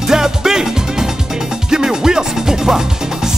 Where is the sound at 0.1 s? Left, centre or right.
Centre.